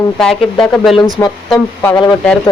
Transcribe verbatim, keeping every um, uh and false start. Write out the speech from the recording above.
Packet దాకా balloons మొత్తం పగలగొట్టారు.